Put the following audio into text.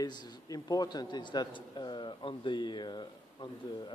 Is important is that on the